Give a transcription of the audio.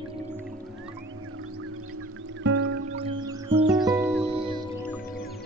(no speech)